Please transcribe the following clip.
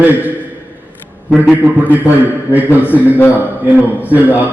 20 to 25 vehicles ಇಲ್ಲಿಂದ ಏನು sale.